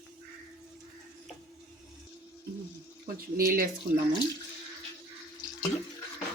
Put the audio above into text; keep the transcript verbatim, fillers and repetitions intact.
కొంచెం నీళ్ళు వేసుకుందాము.